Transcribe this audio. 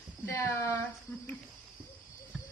Так.